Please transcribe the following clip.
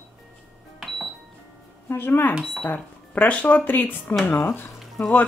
Нажимаем старт. Прошло 30 минут. Вот.